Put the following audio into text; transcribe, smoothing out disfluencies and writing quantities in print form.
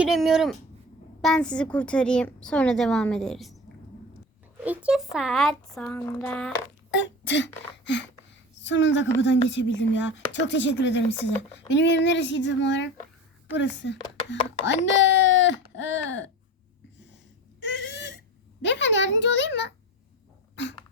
Giremiyorum. Ben sizi kurtarayım. Sonra devam ederiz. 2 saat sonra. Sonunda kapıdan geçebildim ya. Çok teşekkür ederim size. Benim yerim neresiydi tam olarak? Burası. Anne! Beyefendi, yardımcı olayım mı?